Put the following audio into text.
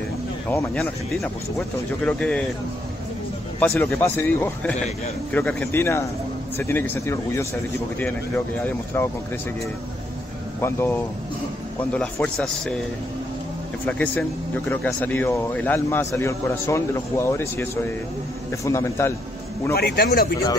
No, mañana Argentina, por supuesto. Yo creo que pase lo que pase, digo. Sí, claro. Creo que Argentina se tiene que sentir orgullosa del equipo que tiene. Creo que ha demostrado con creces que cuando las fuerzas se enflaquecen, yo creo que ha salido el alma, ha salido el corazón de los jugadores y eso es fundamental. Mari, dame una opinión.